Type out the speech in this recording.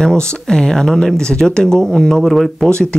Tenemos Anonym, dice: yo tengo un overbite positivo.